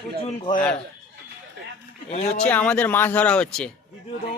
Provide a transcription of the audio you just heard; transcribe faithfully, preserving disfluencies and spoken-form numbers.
আর এই হচ্ছে আমাদের মাছ ধরা হচ্ছে।